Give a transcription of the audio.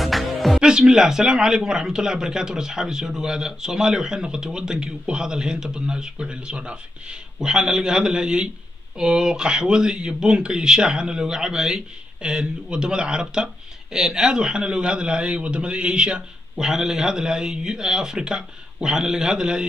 Bismillah, asalaamu calaykum waraxmatullahi wabarakaatu. Asxaabi, soo dhawaada. Soomaaliya waxay noqotay wadankii ugu hadal heynta badnaa usbuucii lasoo dhaafay. Waxaana laga hadalhayay oo qaxwada iyo buunka iyo shaaxana looga cabayay wadamada Carabta aad, waxaana looga hadalhayay wadamada Asia, waxaana laga hadalhayay Africa, waxaana laga hadalhayay.